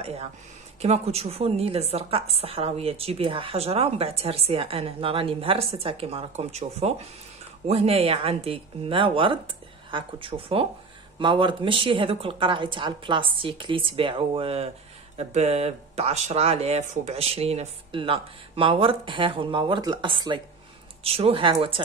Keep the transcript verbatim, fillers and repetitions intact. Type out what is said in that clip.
رائعة. كما كنتو تشوفوا النيله الزرقاء الصحراوية، تجيبيها حجره ومن بعد تهرسيها. أنا هنا راني مهرستها كما راكم تشوفوا. وهنايا عندي ما ورد، هاكو تشوفوا ما ورد، ماشي هذوك القراعي تاع البلاستيك اللي تباعوا ب عشرة آلاف وب عشرين ألف، لا، ما ورد ها هو الماء ورد الأصلي تشروه، ها هو.